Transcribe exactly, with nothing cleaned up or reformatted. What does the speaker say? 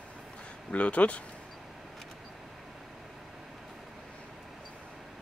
Bluetooth.